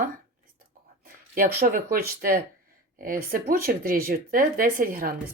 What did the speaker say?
Якщо ви хочете сипучих дріжджів, це 10 грам десь.